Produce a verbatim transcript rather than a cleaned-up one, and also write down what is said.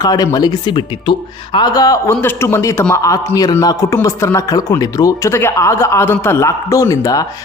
ಕಾಡೆ ಮಲಗಿಸಿ ಬಿಟ್ಟಿತ್ತು. ಆಗ ಒಂದಷ್ಟು ಮಂದಿ ತಮ್ಮ ಆತ್ಮೀಯರನ್ನ, ಕುಟುಂಬಸ್ಥರನ್ನ ಕಳ್ಕೊಂಡಿದ್ರು. ಜೊತೆಗೆ ಆಗ ಆದಂತ ಲಾಕ್ಡೌನ್ ಇಂದ.